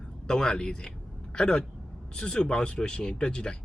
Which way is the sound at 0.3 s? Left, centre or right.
Centre.